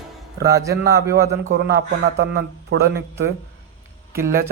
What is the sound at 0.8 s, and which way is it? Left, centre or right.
Speech, right.